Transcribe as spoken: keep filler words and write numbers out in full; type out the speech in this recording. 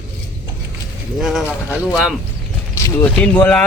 હાલું આમ ડોસીને બોલાવ.